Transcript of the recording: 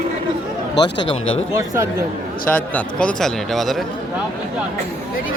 বয়সটা কেমন গাভীর? 4 দাঁত। কত চাইলেন এটা বাজারে?